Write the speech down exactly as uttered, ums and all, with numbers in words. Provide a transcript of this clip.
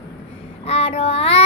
Aro'a.